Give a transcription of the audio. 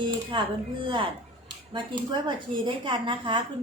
ค่ะเพื่อนๆ มากินกล้วยบวชชีด้วยกันนะคะคุณ